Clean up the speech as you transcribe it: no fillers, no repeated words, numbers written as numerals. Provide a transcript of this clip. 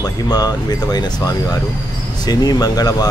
మహిమాన్వితమైన స్వామివారు. శని మంగళవారం.